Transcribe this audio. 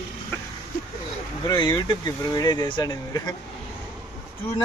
Bro యూట్యూబ్కి bro video చేస్తాను మీరు.